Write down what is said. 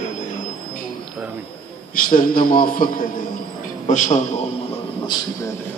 Eyle ya Rabbi. İşlerinde muvaffak eyle ya Rabbi. Başarılı olmalarını nasip eyle ya.